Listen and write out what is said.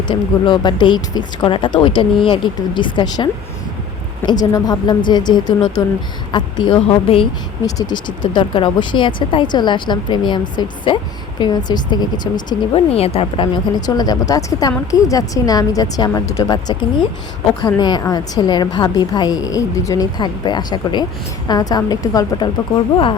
আইটেমগুলো বা date fixed করাটা, তো ওইটা নিয়েই আর কি একটু ডিসকাশন। এই জন্য ভাবলাম যে যেহেতু নতুন আত্মীয় হবেই, মিষ্টি টিষ্টির তো দরকার অবশ্যই আছে, তাই চলে আসলাম প্রিমিয়াম সুইটসে। প্রিমিয়াম সুইটস থেকে কিছু মিষ্টি নিব, নিয়ে তারপর আমি ওখানে চলে যাব। তো আজকে তেমন কি যাচ্ছি না, আমি যাচ্ছি আমার দুটো বাচ্চাকে নিয়ে। ওখানে ছেলের ভাবি ভাই এই দুজনেই থাকবে আশা করি। তো আমরা একটু গল্প টল্প করবো।